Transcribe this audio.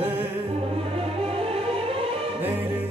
मेरे।